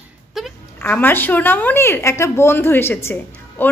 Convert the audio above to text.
তুমি আমার সোনামণির একটা বন্ধু এসেছে। ওর